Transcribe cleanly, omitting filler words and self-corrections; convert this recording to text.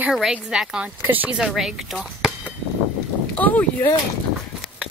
Her rags back on, because she's a rag doll. Oh yeah.